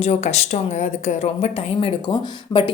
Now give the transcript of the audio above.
கொஞ்சம் கஷ்டங்க, அதுக்கு ரொம்ப டைம் எடுக்கும். பட்.